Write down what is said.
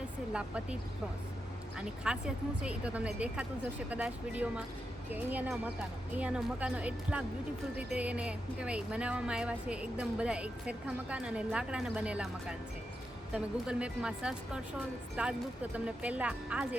છે લા પતિત ફ્રોન્સ. આની ખાસિયત શું છે એ તો તમને દેખાતું જ હશે કદાચ વિડીયોમાં કે અહીંયાના મકાનો એટલા બ્યુટીફુલ રીતે એને શું કહેવાય બનાવવામાં આવ્યા છે. એકદમ બધા એક સરખા મકાન અને લાકડાના બનેલા મકાન છે. તમે ગૂગલ મેપમાં સર્ચ કરશો સ્ટ્રાસબુર્ગ તો તમને પહેલાં આ જ.